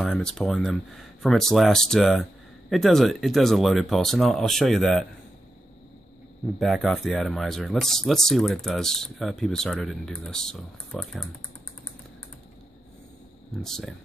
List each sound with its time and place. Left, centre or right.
0.0 s speech: centre
6.6 s speech: centre
13.6 s speech: centre